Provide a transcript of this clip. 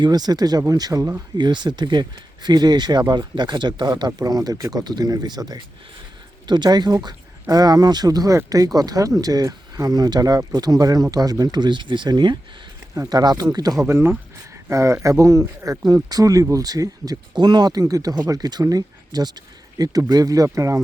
ইউএসএতে যাবো ইনশাল্লাহ। ইউএসএ থেকে ফিরে এসে আবার দেখা যাক তারপর আমাদেরকে কতদিনের ভিসা দেয়। তো যাই হোক, আমার শুধু একটাই কথা যে আমরা যারা প্রথমবারের মতো আসবেন ট্যুরিস্ট ভিসা নিয়ে, তারা আতঙ্কিত হবেন না। এবং একদম ট্রুলি বলছি যে কোনো আতঙ্কিত হবার কিছু নেই। জাস্ট একটু ব্রেভলি আপনারা।